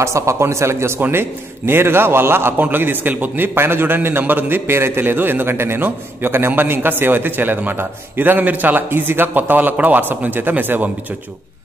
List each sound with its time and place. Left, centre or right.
0.0 s a man's voice: right